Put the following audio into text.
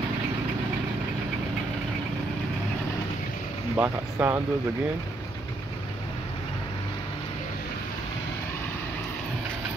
Back at Sandals again.